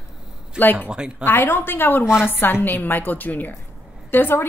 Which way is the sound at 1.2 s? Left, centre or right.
Left.